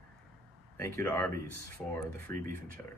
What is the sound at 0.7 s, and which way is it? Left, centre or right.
Speech, centre.